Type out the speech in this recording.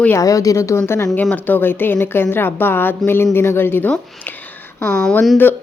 ಯಾವ್ಯಾವ ದಿನದ್ದು ಅಂತ ನನಗೆ ಮರ್ತೋಗೈತೆ. ಏನಕ್ಕೆ ಅಂದರೆ ಹಬ್ಬ ಆದಮೇಲಿನ ದಿನಗಳ್ದಿದು. ಒಂದು.